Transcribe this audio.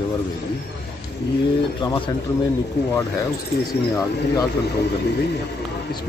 भेज दी। ये trauma centre में निकू वार्ड है, उसके एसी में आग थी, आग कंट्रोल कर ली गई है। इसमें।